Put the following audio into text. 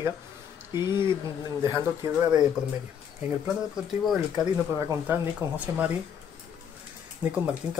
Y dejando tierra de por medio. En el plano deportivo, el Cádiz no podrá contar ni con José Mari ni con Martín.